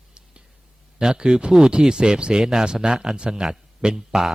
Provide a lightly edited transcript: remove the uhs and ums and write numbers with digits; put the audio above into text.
นะคือผู้ที่เสพเสนาสนะอันสงัดเป็นป่า